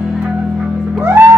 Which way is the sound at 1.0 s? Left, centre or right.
Right.